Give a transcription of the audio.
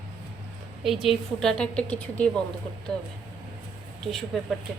এই যে এই ফুটাটা একটা কিছু দিয়ে বন্ধ করতে হবে, টিস্যু পেপারটা।